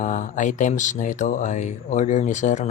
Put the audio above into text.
Items na ito ay order ni Sir.